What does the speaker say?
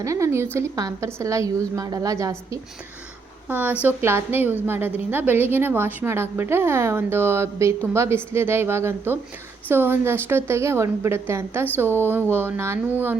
ನಾನು usually Pampers ಎಲ್ಲ use ಮಾಡಲ್ಲ ಜಾಸ್ತಿ. ಸೊ ಕ್ಲಾತ್ನೇ ಯೂಸ್ ಮಾಡೋದ್ರಿಂದ ಬೆಳಿಗ್ಗೆನೇ ವಾಶ್ ಮಾಡಾಕ್ಬಿಟ್ರೆ ಒಂದು ತುಂಬ ಬಿಸಿಲಿದೆ ಇವಾಗಂತೂ. ಸೊ ಒಂದು ಅಷ್ಟೊತ್ತಿಗೆ ಒಣಗಿಬಿಡುತ್ತೆ ಅಂತ. ಸೊ ನಾನು.